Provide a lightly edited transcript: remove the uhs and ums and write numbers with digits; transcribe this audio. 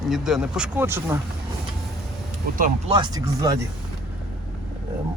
Ніде не пошкоджена. Отам пластик ззаді.